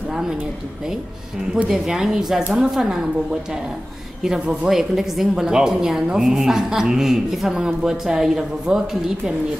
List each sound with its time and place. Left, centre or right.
1.5 s a woman's voice: centre